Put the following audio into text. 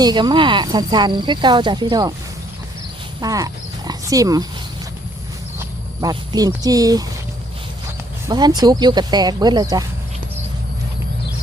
นี่ก็มาสันๆคือเก่าจ้ะพี่น้อง มา ซิม บักลิ้นจี่ บ่ทันสุกอยู่ก็แตกเบิดแล้วจ้ะ